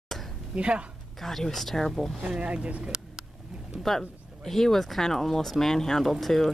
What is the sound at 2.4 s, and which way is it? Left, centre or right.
Speech, right.